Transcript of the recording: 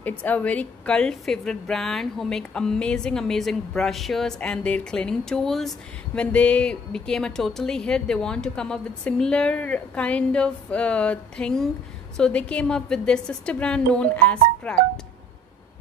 It's a very cult favorite brand who make amazing, amazing brushes and their cleaning tools. When they became a totally hit, they want to come up with similar kind of thing. So they came up with their sister brand known as Pragt.